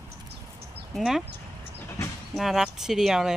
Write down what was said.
นะ น่ารักทีเดียวเลย